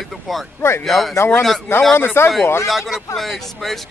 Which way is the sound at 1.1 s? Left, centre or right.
Left.